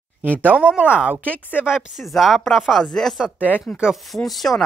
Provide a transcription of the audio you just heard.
Então vamos lá, o que que você vai precisar para fazer essa técnica funcionar?